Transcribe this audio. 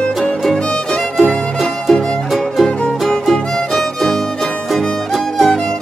(no speech)